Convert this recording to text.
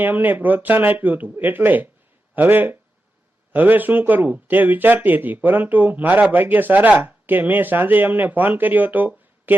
અમને પ્રોત્સાહન આપ્યું હતું. એટલે હવે શું કરવું તે વિચારતી હતી. પરંતુ મારા ભાગ્ય સારા કે મેં સાંજે એમને ફોન કર્યો હતો કે.